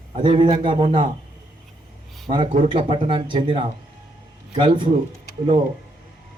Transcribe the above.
అదేవిధంగా మొన్న మన కోరుట్ల పట్టణానికి చెందిన గల్ఫ్లో.